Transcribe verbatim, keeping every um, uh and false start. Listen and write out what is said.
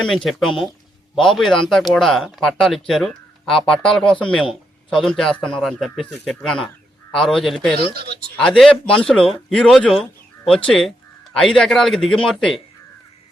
మేము చెప్పాము, బాబు ఇదంతా కూడా పట్టాలు ఇచ్చారు, ఆ పట్టాల కోసం మేము చదువు చేస్తున్నారు అని చెప్పేసి చెప్పగాన ఆ రోజు వెళ్ళిపోయారు. అదే మనుషులు ఈరోజు వచ్చి ఐదు ఎకరాలకి దిగుమతి.